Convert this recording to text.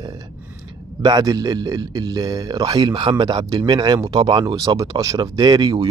بعد رحيل محمد عبد المنعم، وطبعا وإصابة أشرف داري.